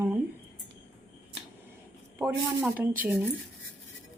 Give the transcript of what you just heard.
নুন, পরিমাণ মতন চিনি।